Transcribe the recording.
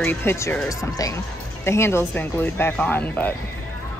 Pitcher or something. The handle's been glued back on, but.